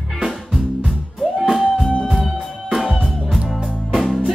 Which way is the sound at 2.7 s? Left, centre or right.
Centre.